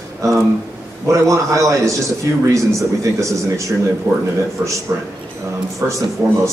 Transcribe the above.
What I want to highlight is just a few reasons that we think this is an extremely important event for Sprint. First and foremost,